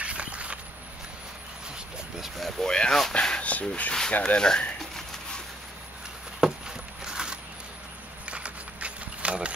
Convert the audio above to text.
Let's dump this bad boy out, see what she's got in her. Another